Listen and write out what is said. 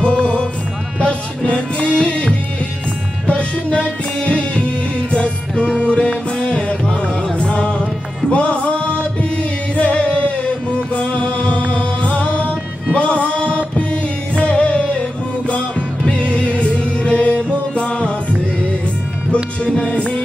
हो तश्नगी तश्नगी दस्तूर मैखाना, वहाँ पीरे मुगा, वहाँ पीरे मुगा, पीरे मुगा से कुछ नहीं।